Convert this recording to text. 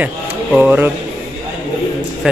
और।